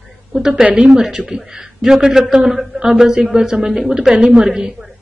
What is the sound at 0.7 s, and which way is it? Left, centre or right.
A woman's voice, centre.